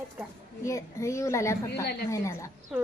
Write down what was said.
येऊ लागल्यात आता महिन्याला.